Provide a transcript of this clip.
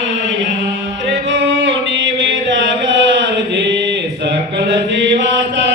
त्रिभुवनी वेद गरजे सकल जीवाचा.